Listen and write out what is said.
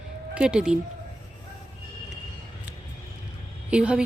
কেটে দিন। এইভাবে।